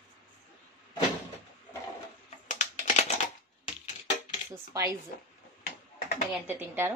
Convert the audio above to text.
So spice మీరు ఎంత తింటారో.